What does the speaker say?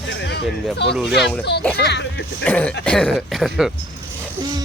เป็นแบบบ่รู้เรื่องเลย สูงค่ะ